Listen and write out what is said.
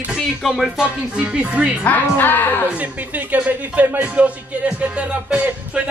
Como el fucking CP3. Como el CP3 que me dice my bro, si quieres que te rapee, suena.